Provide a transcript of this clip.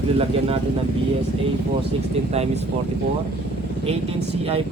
Nilagyan natin ng BSA 416 times 44, 18 CI.